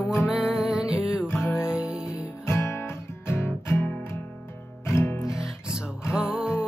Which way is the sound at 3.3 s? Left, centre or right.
Left.